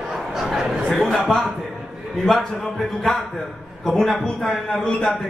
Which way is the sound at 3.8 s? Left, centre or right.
Centre.